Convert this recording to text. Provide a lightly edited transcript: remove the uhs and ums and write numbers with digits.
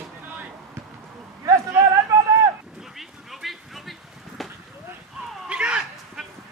Næste bold, anden bold!